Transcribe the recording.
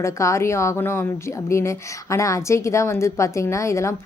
காரியம் ஆகணும் அப்படின்னு. ஆனால் அஜய்க்கு தான் வந்து பார்த்திங்கன்னா இதெல்லாம்.